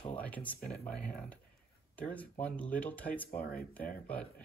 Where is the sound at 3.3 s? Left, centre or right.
Left.